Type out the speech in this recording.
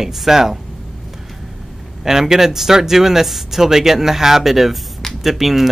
So, and I'm going to start doing this till they get in the habit of dipping